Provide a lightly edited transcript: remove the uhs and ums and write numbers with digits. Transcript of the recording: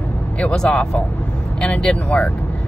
It was awful, and it didn't work.